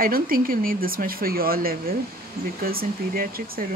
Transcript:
I don't think you'll need this much for your level, because in pediatrics I don't.